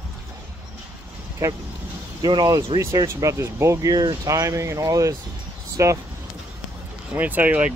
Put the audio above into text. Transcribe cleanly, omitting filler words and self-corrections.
Kept doing all this research about this BullGear timing and all this stuff. I'm gonna tell you, like,